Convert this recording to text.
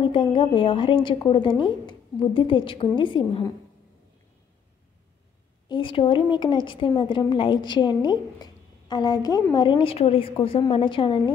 వ్యవహరించకూడదని బుద్ధి తెచ్చుకుంది సింహం. ఈ స్టోరీ మీకు నచ్చితే మాత్రం లైక్ చేయండి. అలాగే మరిన్ని స్టోరీస్ కోసం మన ఛానల్ని.